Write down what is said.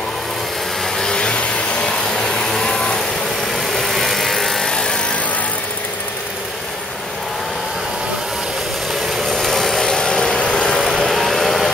(no speech)